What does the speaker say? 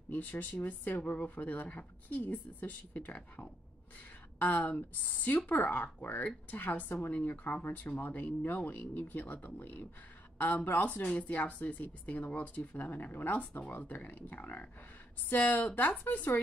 Made sure she was sober before they let her have her keys so she could drive home. Super awkward to have someone in your conference room all day knowing you can't let them leave. But also knowing it's the absolute safest thing in the world to do for them and everyone else in the world that they're going to encounter. So that's my story.